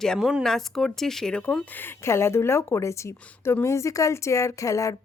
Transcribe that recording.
যেমন নাচ করছি সেরকম খেলাধুলাও করেছি। তো মিউজিক্যাল চেয়ার খেলার।